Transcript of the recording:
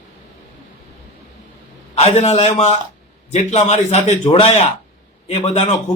આજના લાઈવમાં જેટલા મારી સાથે જોડાયા એ બધાનો ખૂબ.